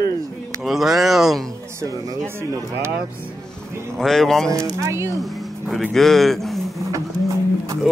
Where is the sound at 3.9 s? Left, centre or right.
Centre.